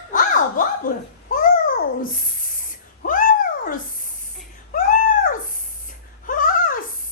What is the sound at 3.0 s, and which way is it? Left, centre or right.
Cat, left.